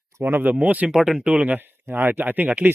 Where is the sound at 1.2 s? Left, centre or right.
Right.